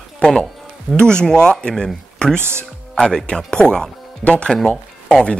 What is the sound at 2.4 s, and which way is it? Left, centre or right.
Speech, right.